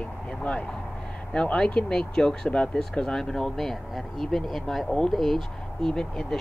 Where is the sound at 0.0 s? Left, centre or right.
Left.